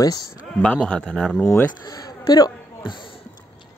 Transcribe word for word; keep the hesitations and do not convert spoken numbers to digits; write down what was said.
Vamos a tener nubes, pero